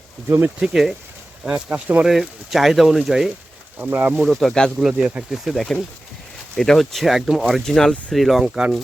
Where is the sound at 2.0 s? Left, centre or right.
Centre.